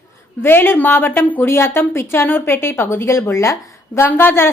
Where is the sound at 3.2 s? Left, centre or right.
Left.